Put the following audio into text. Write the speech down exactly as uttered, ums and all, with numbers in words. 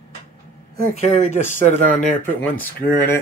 Okay, we just set it on there, put one screw in it.